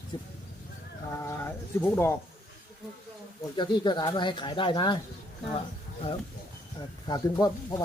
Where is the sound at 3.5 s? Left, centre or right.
Centre.